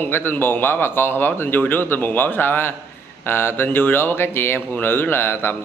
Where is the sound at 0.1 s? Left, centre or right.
Left.